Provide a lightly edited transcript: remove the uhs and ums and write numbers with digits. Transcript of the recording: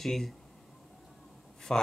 3 5.